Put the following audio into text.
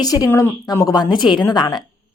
ഐശ്വര്യങ്ങളും നമുക്ക് വന്നു ചേരുന്നതാണ്.